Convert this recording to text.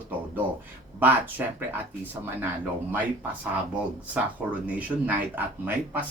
Todo. But, syempre, Ahtisa Manalo may pasabog sa Coronation Night at may